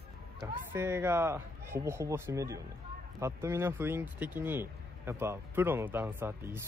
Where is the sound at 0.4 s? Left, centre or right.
Centre.